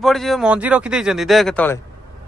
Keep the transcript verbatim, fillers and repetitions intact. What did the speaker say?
ପଡ଼ିଛି, ମଞ୍ଜି ରଖିଦେଇଛନ୍ତି, ଦେଖ ତଳେ।